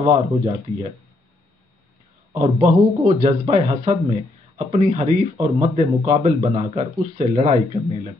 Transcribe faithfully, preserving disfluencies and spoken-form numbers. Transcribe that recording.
सवार हो जाती है और बहू को जज्बा हसद में अपनी हरीफ और मद्दे मुकाबिल बनाकर उससे लड़ाई करने लगती।